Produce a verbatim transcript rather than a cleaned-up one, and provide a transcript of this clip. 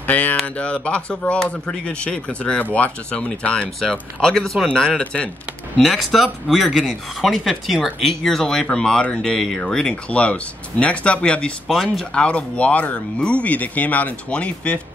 And uh, the box overall is in pretty good shape considering I've watched it so many times. So I'll give this one a nine out of ten. Next up, we are getting twenty fifteen. We're eight years away from modern day here. We're getting close. Next up, we have the Sponge Out of Water movie that came out in twenty fifteen.